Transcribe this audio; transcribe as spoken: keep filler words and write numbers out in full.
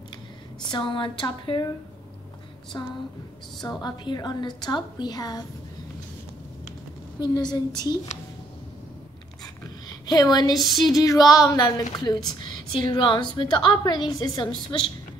So on top here, so so up here on the top we have Windows N T. Here one is C D ROM that includes C D ROMs with the operating systems which.